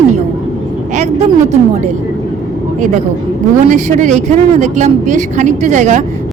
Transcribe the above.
নিও, একদম নতুন মডেল। এই দেখো ভুবনেশ্বরের এইখানে না দেখলাম বেশ খানিকটা জায়গা।